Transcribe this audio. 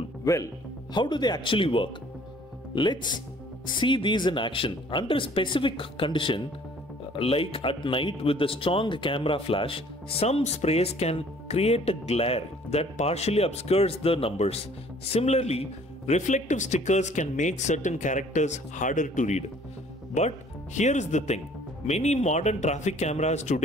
Well, how do they actually work? Let's see these in action. Under specific condition, like at night with a strong camera flash, some sprays can create a glare that partially obscures the numbers. Similarly, reflective stickers can make certain characters harder to read. But here is the thing. Many modern traffic cameras today